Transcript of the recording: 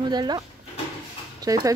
Modèle là, j'avais pas.